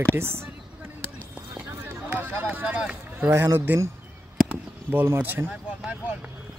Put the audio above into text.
Practice. Raihan Uddin বল মারছেন।